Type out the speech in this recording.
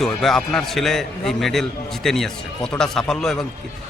এবার আপনার ছেলে এই মেডেল জিতে নিয়ে এসছে, কতটা সাফল্য এবং?